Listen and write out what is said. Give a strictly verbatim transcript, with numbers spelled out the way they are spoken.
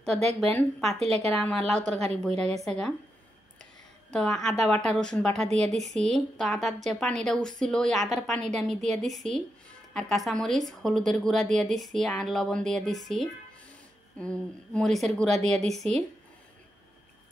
তো দেখবেন পাতিলেকেরা আমার লাউ তরকারি বইরা গেছে গা। তো আদা বাটা রসুন বাটা দিয়ে দিছি। তো আদার যে পানিটা উঠছিল ওই আদার পানিটা আমি দিয়ে দিছি, আর কাঁচামরিচ হলুদের গুঁড়া দিয়ে দিছি, আর লবণ দিয়ে দিছি, মরিচের গুঁড়া দিয়ে দিছি।